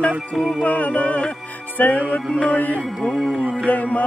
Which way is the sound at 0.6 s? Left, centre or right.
Left.